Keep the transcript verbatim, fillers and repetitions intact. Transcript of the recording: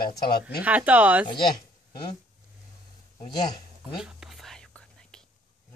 Perc alatt, mi? Hát az. Ugye? Hm? Ugye? Mi? Pofájukat neki.